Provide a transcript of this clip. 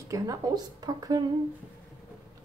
Gerne auspacken.